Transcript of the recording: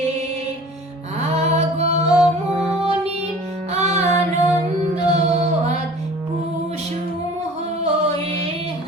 আগমনীর আনন্দ আজ কুসুম হয়ে।